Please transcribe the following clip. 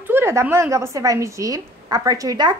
Altura da manga, você vai medir a partir da